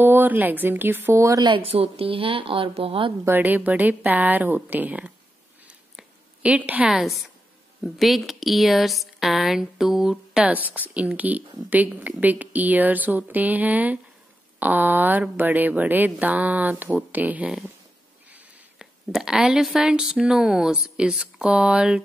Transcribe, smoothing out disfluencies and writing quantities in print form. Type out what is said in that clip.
Four legs, इनकी four legs होती हैं और बहुत बड़े बड़े पैर होते हैं। It has big ears and two tusks. इनकी big big ears होते हैं और बड़े बड़े दांत होते हैं। The elephant's nose is called